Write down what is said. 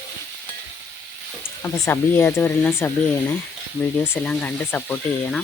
അപ്പോൾ sub ചെയ്യാത്തവരെല്ലാം sub ചെയ്യണേ, videos എല്ലാം കണ്ട് സപ്പോർട്ട് ചെയ്യണം.